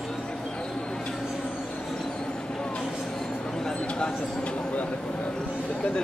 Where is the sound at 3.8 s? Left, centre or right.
Left.